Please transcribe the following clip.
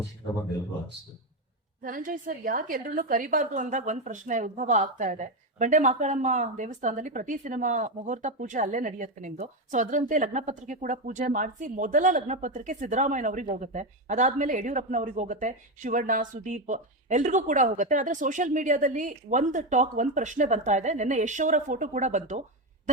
ಬಂದು ಎಲ್ಲರೂ ಹಾರಿಸ್ಬೇಕು. ಧನಂಜಯ್ ಸರ್, ಯಾಕೆ ಎಲ್ರನ್ನೂ ಕರಿಬಾರ್ದು ಅಂದಾಗ ಒಂದ್ ಪ್ರಶ್ನೆ ಉದ್ಭವ ಆಗ್ತಾ ಇದೆ. ಬಂಡೆ ಮಾಕಾಳಮ್ಮ ದೇವಸ್ಥಾನದಲ್ಲಿ ಪ್ರತಿ ಸಿನಿಮಾ ಮುಹೂರ್ತ ಪೂಜೆ ಅಲ್ಲೇ ನಡೆಯುತ್ತೆ ನಿಮ್ದು. ಸೊ ಅದರಂತೆ ಲಗ್ನ ಪತ್ರಿಕೆ ಕೂಡ ಪೂಜೆ ಮಾಡಿಸಿ ಮೊದಲ ಲಗ್ನ ಪತ್ರಿಕೆ ಸಿದ್ದರಾಮಯ್ಯನವ್ರಿಗೆ ಹೋಗುತ್ತೆ, ಅದಾದ್ಮೇಲೆ ಯಡಿಯೂರಪ್ಪನವ್ರಿಗೆ ಹೋಗುತ್ತೆ, ಶಿವಣ್ಣ, ಸುದೀಪ್ ಎಲ್ರಿಗೂ ಕೂಡ ಹೋಗುತ್ತೆ. ಆದ್ರೆ ಸೋಷಿಯಲ್ ಮೀಡಿಯಾದಲ್ಲಿ ಒಂದು ಟಾಕ್, ಒಂದ್ ಪ್ರಶ್ನೆ ಬರ್ತಾ ಇದೆ. ನಿನ್ನೆ ಯಶ್ ಅವರ ಫೋಟೋ ಕೂಡ ಬಂತು.